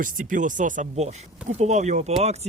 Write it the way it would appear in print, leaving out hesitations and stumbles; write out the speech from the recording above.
Пілососа Bosch. Купував його по акції.